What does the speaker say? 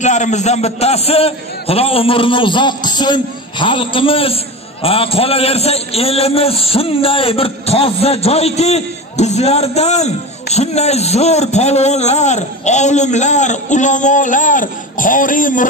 Larimizdan bittasi. Xudo umrini uzoq qilsin. Xalqimiz, qolaversa elimiz shunday bir toza joyki, bizlardan shunday zo'r polvonlar, olimlar, ulamolar, qori.